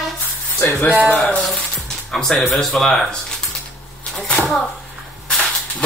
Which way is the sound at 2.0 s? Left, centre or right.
Centre.